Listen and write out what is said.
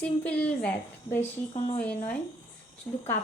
Simple bag, বেশি কোনো এ নয়, শুধু।